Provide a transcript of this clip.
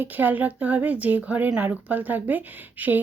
খেয়াল রাখতে হবে যে ঘরে নাড়ুগোপাল থাকবে সেই